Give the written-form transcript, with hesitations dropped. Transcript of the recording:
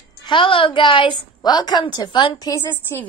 Hello guys, welcome to Fun Pieces TV.